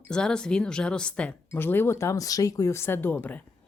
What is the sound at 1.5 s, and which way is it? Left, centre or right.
Speech, left.